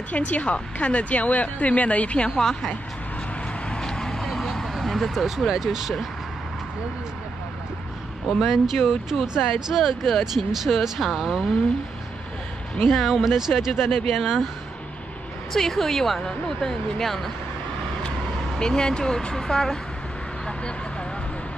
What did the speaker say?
天气好，看得见对面的一片花海。沿着走出来就是了。我们就住在这个停车场，你看我们的车就在那边了。最后一晚了，路灯已经亮了，明天就出发了。